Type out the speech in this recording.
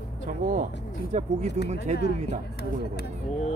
저거 진짜 보기 드문 재두루미다. 요거.